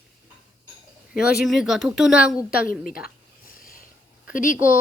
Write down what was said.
안녕하십니까. 독도는 한국 땅입니다. 그리고.